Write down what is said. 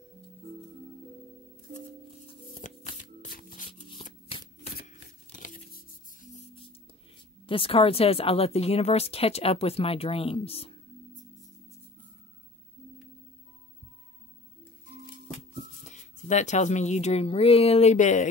This card says, I let the universe catch up with my dreams. So that tells me you dream really big.